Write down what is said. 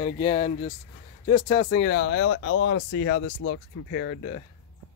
And again, just testing it out. I want to see how this looks compared to.